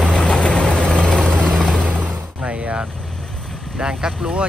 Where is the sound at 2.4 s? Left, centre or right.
Right.